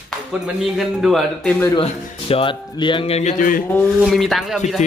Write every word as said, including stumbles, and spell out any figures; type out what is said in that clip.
คนมันมีเงินด้วยเต็มเลยด้วย จอดเลี้ยงเงินกระจุย โอ้ไม่มีตังค์แล้วมีแต่